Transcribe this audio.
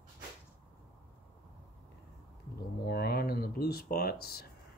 A little more on in the blue spots.